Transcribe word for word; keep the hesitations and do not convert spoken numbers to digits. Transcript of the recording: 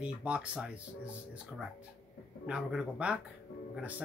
The box size is, is correct. Now we're gonna go back. We're gonna set